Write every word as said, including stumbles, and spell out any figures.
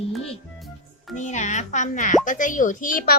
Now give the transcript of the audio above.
นี้ นี่นะ ความหนาก็จะอยู่ที่ประ